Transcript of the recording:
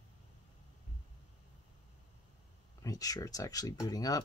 Make sure it's actually booting up.